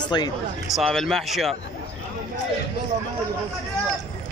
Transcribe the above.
فلسطين صار المحشر.